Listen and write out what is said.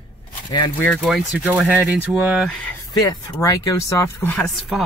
And we are going to go ahead into a fifth Ryko soft glass